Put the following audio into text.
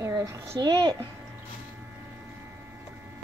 It looks cute.